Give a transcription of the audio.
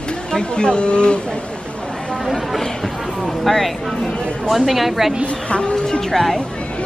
Thank you. All right, one thing I've read you have to try.